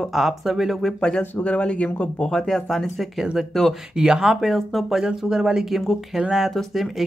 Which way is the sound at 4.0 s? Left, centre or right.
Centre.